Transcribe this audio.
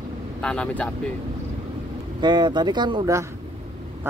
Tanami cabai. Oke, tadi kan udah.